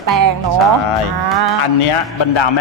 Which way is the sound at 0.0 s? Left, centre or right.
Right.